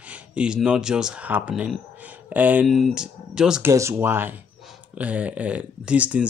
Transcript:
It's not just happening. And just guess why these things.